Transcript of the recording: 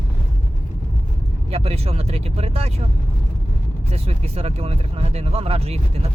Я перейшов на третю передачу. Це швидкість 40 км на годину. Вам раджу їхати на